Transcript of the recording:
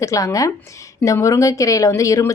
எடுத்துக்கலாங்க. இந்த முருங்கைக்கீரையில் வந்து இரும்பு.